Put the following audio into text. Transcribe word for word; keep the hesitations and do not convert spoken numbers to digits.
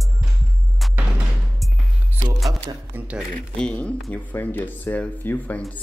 So after entering in, you find yourself, you find.